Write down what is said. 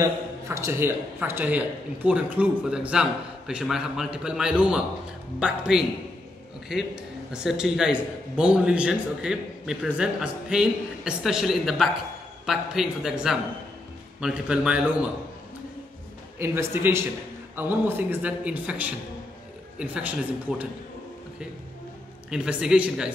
Fracture here, fracture here. Important clue for the exam. Patient might have multiple myeloma, back pain. Okay, I said to you guys, bone lesions, okay, may present as pain, especially in the back. Back pain for the exam. Multiple myeloma. Investigation. And one more thing is that infection. Infection is important. Okay. Investigation, guys.